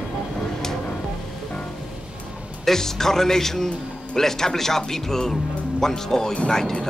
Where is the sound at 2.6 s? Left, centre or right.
Centre.